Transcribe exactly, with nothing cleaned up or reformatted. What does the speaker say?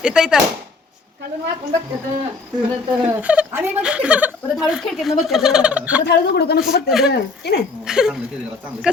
इथं इथं. खालून वाकून बघतात, परत आम्ही बघितले, परत हळूच खिडकीतनं बघतात, परत हळूच उघडू का नको बघतात की नाही. चांगलं केलं, चांगलं.